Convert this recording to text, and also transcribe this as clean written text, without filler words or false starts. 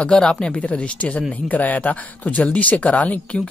अगर आपने अभी तक रजिस्ट्रेशन नहीं कराया था तो जल्दी से करा लें, क्योंकि।